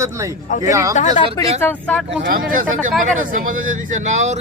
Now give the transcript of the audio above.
नाही. अहो, त्यांनी 10-10 पिढीचा साठ उठवलेलं, त्यांना काय आमच्यासारख्या मराठा गरज आहे? समाजाच्या नावावर.